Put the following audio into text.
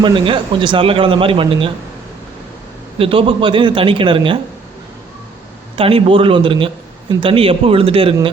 மண்ணுங்க, கொஞ்சம் சரள கலந்த மாதிரி மண்ணுங்க. இந்த தோப்புக்கு பார்த்தீங்கன்னா இது தனி கிணறுங்க. தனி போர்வெல் வந்துருங்க. இந்த தண்ணி எப்போ விழுந்துகிட்டே இருக்குங்க.